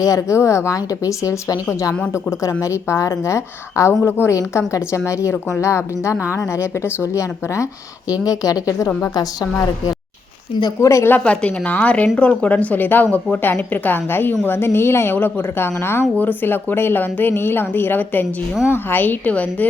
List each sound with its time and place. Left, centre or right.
0.0 s a woman's voice: left
10.8 s a woman's voice: left
11.1 s speech: centre